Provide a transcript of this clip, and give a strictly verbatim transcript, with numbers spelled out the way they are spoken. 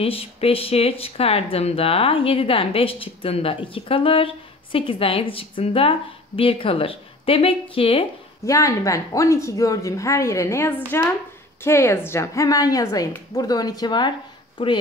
beşi çıkardığımda yediden beş çıktığında iki kalır. sekizden yedi çıktığında bir kalır. Demek ki yani ben on iki gördüğüm her yere ne yazacağım? K yazacağım. Hemen yazayım. Burada on iki var. Buraya